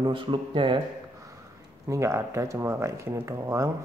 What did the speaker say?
Slupnya ya. Ini nggak ada, cuma kayak gini doang.